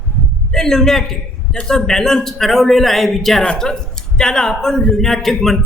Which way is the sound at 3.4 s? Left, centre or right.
Centre.